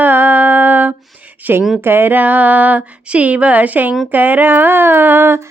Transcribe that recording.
Shankara Shiva Shankara.